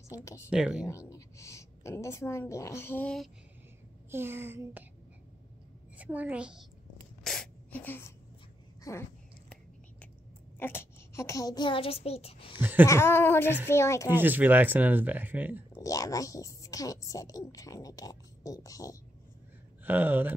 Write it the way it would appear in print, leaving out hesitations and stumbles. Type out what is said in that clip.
I think it should be There we go. Right now. And this one be right here. And this one right here. Huh. Okay, they'll just be, that one will just be like right. He's just relaxing on his back, right? Yeah, but he's kind of sitting, trying to get eat hay. Oh, that